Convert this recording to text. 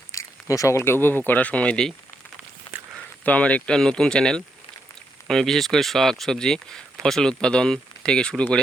এবং সকলকে উপভোগ করার সময় দিই। তো আমার একটা নতুন চ্যানেল, আমি বিশেষ করে শাক সবজি ফসল উৎপাদন থেকে শুরু করে।